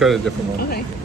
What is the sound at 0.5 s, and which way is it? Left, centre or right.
Speech, left.